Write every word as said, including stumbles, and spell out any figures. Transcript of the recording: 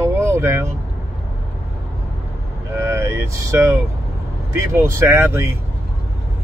Oil down. Uh, it's so people sadly.